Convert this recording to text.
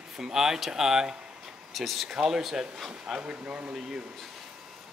From eye to eye to colors that I would normally use.